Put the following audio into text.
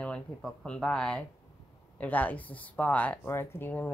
When people come by, there's at least a spot where I could even